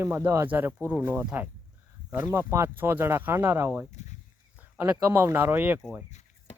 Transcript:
એમાં 10,000 પૂરું ન થાય. ઘરમાં 5-6 જણા ખાનારા હોય અને કમાવનારો એક હોય.